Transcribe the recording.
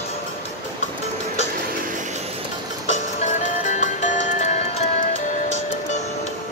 (no speech)